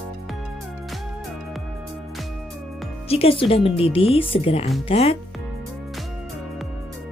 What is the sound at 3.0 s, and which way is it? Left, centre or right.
Speech, centre.